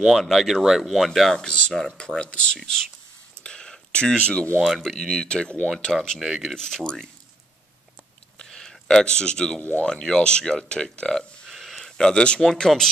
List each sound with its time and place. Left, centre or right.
0.0 s speech: centre
1.3 s speech: centre
3.4 s a sound: centre
4.6 s speech: centre
6.1 s speech: centre
6.4 s speech: centre
8.4 s a sound: centre
9.6 s speech: left
9.8 s speech: centre
12.0 s speech: centre